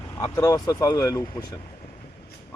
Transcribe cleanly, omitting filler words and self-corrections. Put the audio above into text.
11 वाजता चालू झालेलं उपोषण.